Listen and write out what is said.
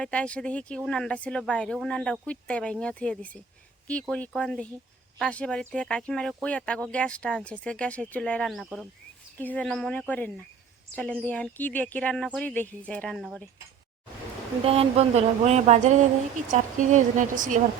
তাই এসে দেখি কি উনানটা ছিল বাইরে, উনানটাও কুত্তায় ভাঙিয়া থুয়ে দিছে। কি করি কন দেখি, পাশে বাড়ি থেকে কাকিমারে কইয়া তাকে গ্যাসটা আনছে, সে গ্যাসের চুলায় রান্না করুম, কিছু যেন মনে করেন না। চলেন দেখি এখন কি দিয়ে কি রান্না করি, দেখি যাই রান্না করে। দেখেন বন্ধুরা, বোনের বাজারে যেয়ে দেখি কি 4 কেজি ওজনের একটা সিলভার।